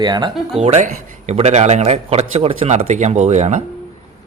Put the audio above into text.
കൂടെ ഇവിടെ ഒരാളെ കുറച്ച് കുറച്ച് നടത്തിക്കാൻ പോവുകയാണ്.